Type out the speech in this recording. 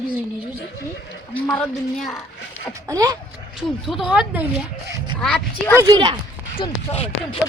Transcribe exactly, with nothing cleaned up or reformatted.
લઈને જોજે. અમારો દુનિયા. અરે, ચૂંથો તો હોત નહીં લ્યા. સાચી વાત. જોઈ. ચૂંથો ચૂંથો.